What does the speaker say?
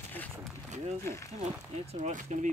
That's a good girl, isn't it? Come on, it's all right. It's going to be.